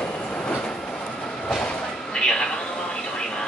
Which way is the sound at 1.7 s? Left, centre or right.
Left.